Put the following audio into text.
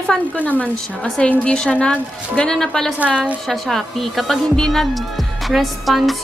Refund ko naman siya kasi hindi siya gano'n na pala sa Shopee. Kapag hindi nag-response.